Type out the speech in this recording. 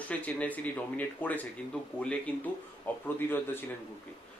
অবশ্যই Chennai city dominate করেছে, কিন্তু গোলে কিন্তু অপ্রতিরোধ্য ছিলেন গুরপ্রীত।